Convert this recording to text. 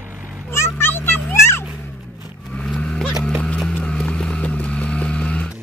เราไปกันเลย